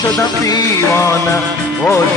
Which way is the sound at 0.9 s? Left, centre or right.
Left.